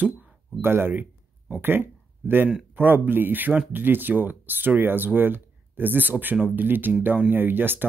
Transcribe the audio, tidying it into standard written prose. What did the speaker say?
To gallery. Okay, then probably if you want to delete your story as well, there's this option of deleting down here. You just tap.